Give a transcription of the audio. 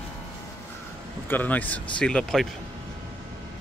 We've got a nice sealed up pipe.